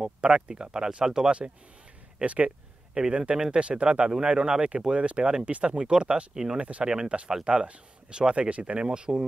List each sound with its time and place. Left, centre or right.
0.0 s speech: right
2.2 s speech: right
2.9 s speech: right
6.6 s speech: right
6.9 s speech: centre
7.5 s speech: right
8.4 s speech: right